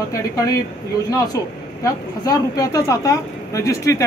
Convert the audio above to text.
त्या ठिकाणी योजना असो, त्यात 1000 रुपयातच आता रजिस्ट्री त्या.